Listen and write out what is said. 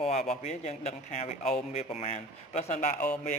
ណ៌របស់វាយើងដឹងថាវាអូមវាប្រមាណ។ ប្រសិនបើអូមវា